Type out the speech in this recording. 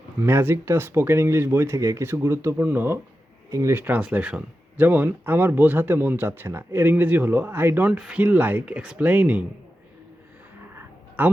ম্যাজিকটা spoken English বই থেকে কিছু গুরুত্বপূর্ণ ইংলিশ ট্রান্সলেশন। যেমন, আমার বোঝাতে মন চাচ্ছে না, এর ইংরেজি হলো I don't feel like explaining.